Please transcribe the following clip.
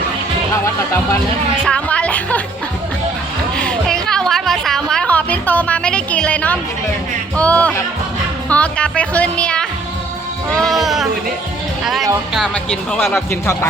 ข้าววัดมา3 วันแล้ว 3 วันแล้ว เห็นข้าววัดมา3 วันห่อปิ่นโตมาไม่ได้กินเลยเนาะโอ้ห่อกลับไปคืนเมียโอ้ ดูนี่ อะไร ที่เรากล้ามากินเพราะว่าเรากินข้าวตัง